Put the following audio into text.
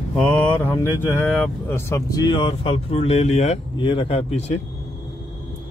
और हमने जो है अब सब्जी और फल फ्रूट ले लिया है, ये रखा है पीछे।